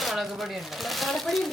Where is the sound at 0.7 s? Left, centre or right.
Centre.